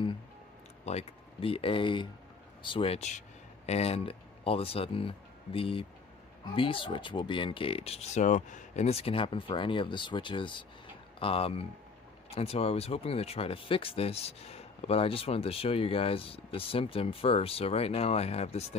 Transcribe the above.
Like the A switch, and all of a sudden the B switch will be engaged. So, and this can happen for any of the switches. And so I was hoping to try to fix this, but I just wanted to show you guys the symptom first. So right now I have this thing.